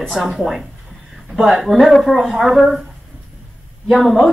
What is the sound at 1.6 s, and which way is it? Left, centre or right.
Speech, centre.